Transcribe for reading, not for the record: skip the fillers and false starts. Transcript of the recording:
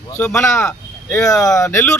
So మన నెల్లూరు.